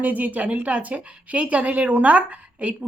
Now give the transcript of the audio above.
যে চ্যানেলটা আছে সেই চ্যানেলের ওনার এই।